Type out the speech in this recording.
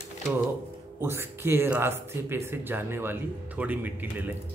तो उसके रास्ते पे से जाने वाली थोड़ी मिट्टी ले लें।